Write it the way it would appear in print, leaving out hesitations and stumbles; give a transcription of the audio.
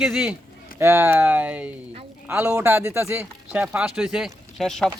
KG আলু ওঠা দিতেছে, সে ফার্স্ট হয়েছে, সে সব।